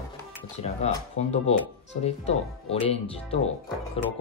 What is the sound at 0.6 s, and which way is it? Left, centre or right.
Speech, centre.